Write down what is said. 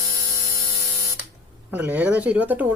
ഉണ്ടല്ലേ, ഏകദേശം 28.